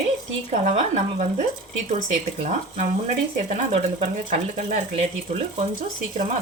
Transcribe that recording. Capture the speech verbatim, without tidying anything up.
டீக்கு அளவாக நம்ம வந்து டீ தூள் சேர்த்துக்கலாம். நான் முன்னாடியே சேர்த்தேன்னா அதோட இந்த பாருங்கள் கல்லு கல்லாக இருக்கு இல்லையா டீ தூள், கொஞ்சம் சீக்கிரமாக.